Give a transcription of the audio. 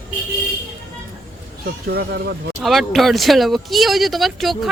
সব চোরা কারবার। আবার টর্চ চালাবো। কি হয়েছে তোমার চোখ?